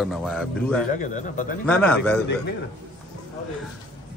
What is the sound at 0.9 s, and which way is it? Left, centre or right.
Speech, centre.